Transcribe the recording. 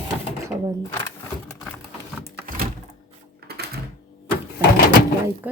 ખાવાની. પણ આપણે ટ્રાય.